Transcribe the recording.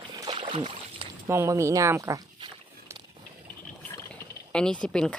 มองบ่มีน้ำกะ อันนี้สิเป็น